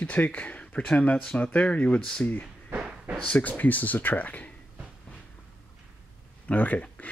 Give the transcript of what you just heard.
You pretend that's not there, you would see 6 pieces of track. Okay.